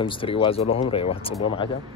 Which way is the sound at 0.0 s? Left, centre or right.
Centre.